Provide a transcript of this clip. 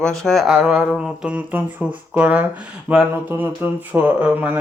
ভাষায় আরও আরও নতুন নতুন শ্যুট করার বা নতুন নতুন মানে।